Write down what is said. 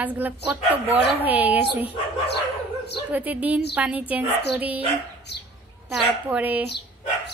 মাছগুলো কত বড় হয়ে গেছে। প্রতিদিন পানি চেঞ্জ করি, তারপরে।